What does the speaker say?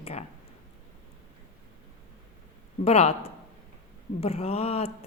Брат. Брат.